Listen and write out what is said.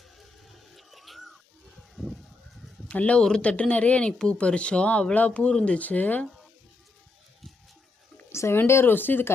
நல்லா ஒரு தட்டு நிறைய இன்னைக்கு பூ பறித்தோம். அவ்வளோ பூ இருந்துச்சு. 7 டே ரோஸ் இது.